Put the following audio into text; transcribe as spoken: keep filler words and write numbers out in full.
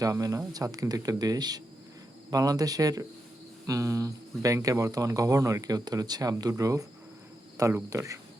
গ্রামে না, চাঁদ কিন্তু একটা দেশ। বাংলাদেশের ব্যাংকের বর্তমান গভর্নর কে? উত্তর হচ্ছে আব্দুর রউফ তালুকদার।